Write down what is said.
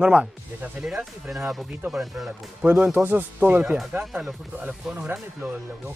Normal. Desacelerás y frenás a poquito para entrar a la curva. Puedo entonces todo el pie. Acá hasta los conos grandes, lo que vos